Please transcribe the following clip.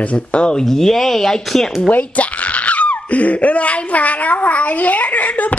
Oh, yay! I can't wait to... An iPad! Oh my.